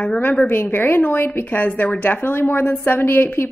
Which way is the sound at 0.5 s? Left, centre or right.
Left.